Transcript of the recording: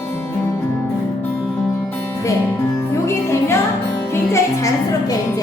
네, 요게 되면 굉장히 자연스럽게 이제.